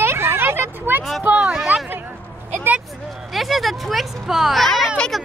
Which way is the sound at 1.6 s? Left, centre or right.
Right.